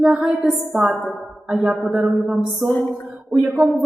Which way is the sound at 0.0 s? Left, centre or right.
Centre.